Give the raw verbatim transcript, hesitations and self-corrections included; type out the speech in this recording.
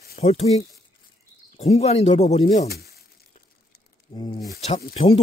벌통이 공간이 넓어버리면 음, 병도.